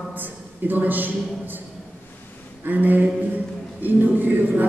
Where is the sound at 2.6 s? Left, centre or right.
Right.